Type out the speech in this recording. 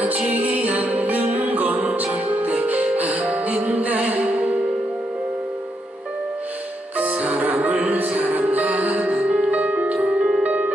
하지 않는 건 절대 아닌데 그 사람을 사랑하는 것도.